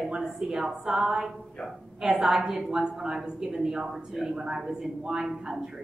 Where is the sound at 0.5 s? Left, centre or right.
Centre.